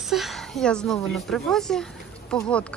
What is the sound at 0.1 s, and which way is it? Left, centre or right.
A woman's voice, centre.